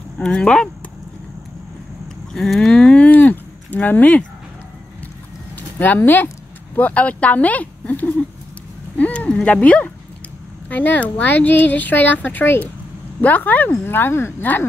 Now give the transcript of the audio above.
Ba? Yummy. Yummy. For our tummy. Love you. I know. Why did you eat it straight off a tree? Bakit? Yum, yum.